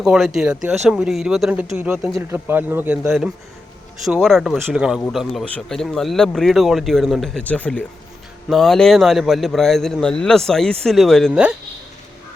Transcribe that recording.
ക്വാളിറ്റിയിൽ അത്യാവശ്യം ഒരു 22 ടു 25 ലിറ്റർ പാൽ നമുക്ക് എന്തായാലും ഷുവറായിട്ട് പശുവിൽ കണക്ക് കൂട്ടാന്നുള്ള പശു. കാര്യം നല്ല ബ്രീഡ് ക്വാളിറ്റി വരുന്നുണ്ട്. HFൽ 4 4 പല്ല് പ്രായത്തിൽ നല്ല സൈസിൽ വരുന്ന.